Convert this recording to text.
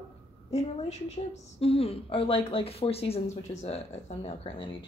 in relationships. Mm-hmm. Or like Four Seasons, which is a thumbnail currently on YouTube.